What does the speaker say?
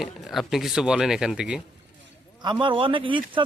আপনি কিছু বলেন এখান থেকে। আমার অনেক ইচ্ছা।